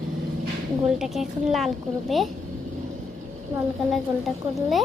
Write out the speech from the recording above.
গোলটাকে এখন লাল করবে। লাল কালার গোলটা করলে।